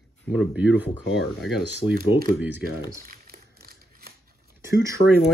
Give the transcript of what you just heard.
What a beautiful card. I got to sleeve both of these guys. Two Trey